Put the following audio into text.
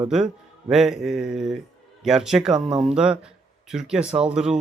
Ve gerçek anlamda Türkiye saldırıldı.